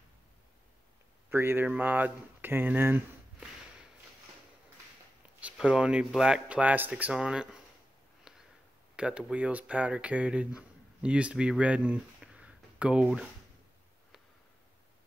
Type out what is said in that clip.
Breather mod, K&N. Just put all new black plastics on it. Got the wheels powder coated. It used to be red and gold.